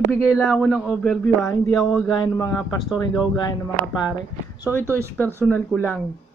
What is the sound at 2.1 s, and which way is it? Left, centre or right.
Speech, centre.